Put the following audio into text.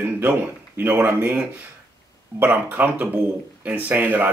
Doing. You know what I mean? But I'm comfortable in saying that I